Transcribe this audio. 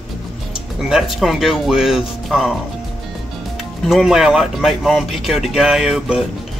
And that's going to go with, normally I like to make my own pico de gallo, but